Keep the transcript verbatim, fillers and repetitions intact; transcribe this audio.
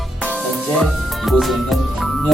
현재 이곳에 있는 백 명.